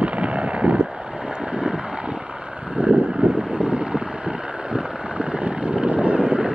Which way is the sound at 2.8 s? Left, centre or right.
Right.